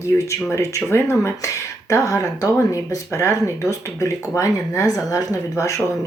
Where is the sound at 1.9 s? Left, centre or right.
Left.